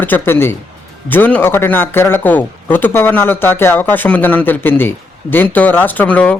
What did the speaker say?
చెప్పింది. జూన్ 1న కేరళకు రుతుపవనాలు తాకే అవకాశం ఉందని తెలిపింది. దీంతో రాష్ట్రంలో